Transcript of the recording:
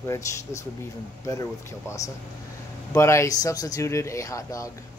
which this would be even better with kielbasa. But I substituted a hot dog.